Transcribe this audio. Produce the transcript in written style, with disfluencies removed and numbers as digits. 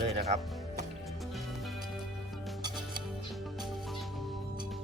เลยนะครับ